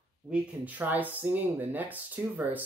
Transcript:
We can try singing the next two verses.